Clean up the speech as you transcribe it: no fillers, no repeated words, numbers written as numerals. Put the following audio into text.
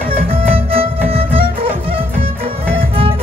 (no speech)